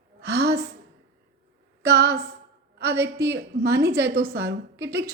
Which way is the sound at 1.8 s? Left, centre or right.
Right.